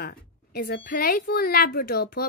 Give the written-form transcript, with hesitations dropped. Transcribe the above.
Is a playful Labrador pup.